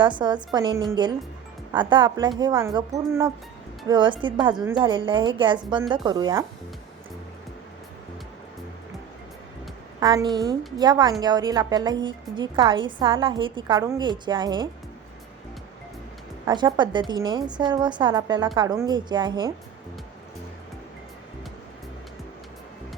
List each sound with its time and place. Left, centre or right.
0.0 s a woman's voice: centre
10.0 s a woman's voice: centre
16.5 s a woman's voice: centre